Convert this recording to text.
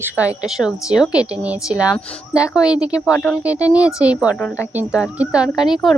কয়েকটা সবজিও কেটে নিয়েছিলাম। দেখো এইদিকে পটল কেটে নিয়েছি, এই পটলটা কিন্তু আর কি তরকারি করব।